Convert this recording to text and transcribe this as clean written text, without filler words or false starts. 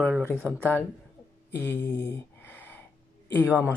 Horizontal y vamos.